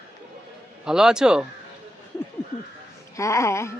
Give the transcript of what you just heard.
ভালো আছো? হ্যাঁ।